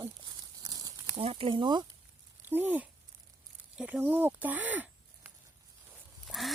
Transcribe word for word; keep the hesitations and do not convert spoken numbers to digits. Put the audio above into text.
งัดเลยเนาะ นี่ เห็ดละโงกจ้า